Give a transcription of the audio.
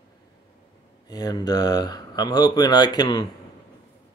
And I'm hoping I can